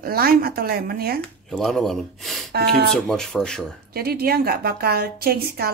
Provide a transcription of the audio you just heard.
Lime atau lemon ya. Yeah, lime and lemon. It keeps it much fresher. Jadi dia nggak bakal change.